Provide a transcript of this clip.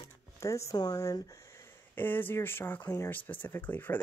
This one is your straw cleaner specifically for